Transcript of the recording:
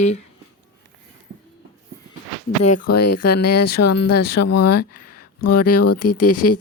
দেখো এখানে সন্ধ্যার সময় ঘরে অতীত এসেছে।